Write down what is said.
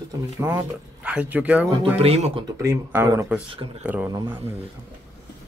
No, ay, ¿yo qué hago, Con tu primo, con tu primo. Ah, bueno, pues, pero no mames, güey.